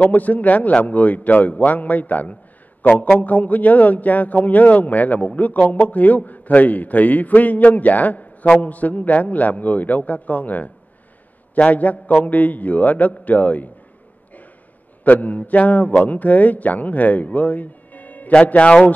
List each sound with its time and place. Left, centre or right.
0.0 s a man's voice: left
11.7 s a man's voice: left
15.0 s a man's voice: left